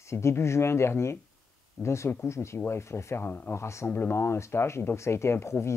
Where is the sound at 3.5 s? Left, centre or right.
Left.